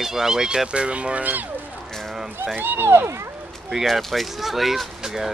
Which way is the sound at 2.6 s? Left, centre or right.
Right.